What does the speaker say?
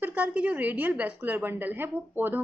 प्रकार की जो radial vascular bundle है वो पौधों।